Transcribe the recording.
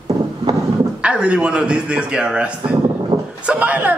I really wonder if these niggas get arrested. Somebody let